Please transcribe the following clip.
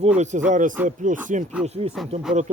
Вулиці зараз плюс 7, плюс 8 температура.